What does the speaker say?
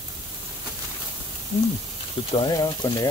Ừm, Tụi tôi con.